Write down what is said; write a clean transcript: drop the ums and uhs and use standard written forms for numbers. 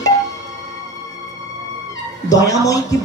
দয়াময়কে।